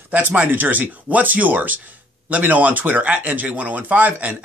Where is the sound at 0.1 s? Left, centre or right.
Right.